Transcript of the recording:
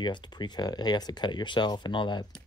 You have to pre-cut, you have to cut it yourself and all that.